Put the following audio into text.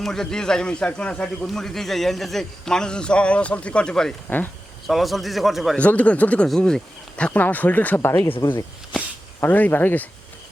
মুড়ি দিয়ে যাই আমি চারকোনা সাইডে গুড়মুড়ি দিয়ে যাই, এখান যে মানুষজন চলাচল করতে পারে। হ্যাঁ, চলাচল দিয়ে করতে পারে। জলদি করেন, জলদি করেন গুরুজি, থাকবো না, আমার শরীর সব বার হয়ে গেছে গুরুজি, অলরেডি বার হয়ে গেছে।